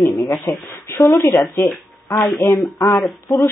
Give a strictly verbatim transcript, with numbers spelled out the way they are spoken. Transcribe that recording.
নেমে গেছে। ষোলটি রাজ্যে I M R পুরুষ।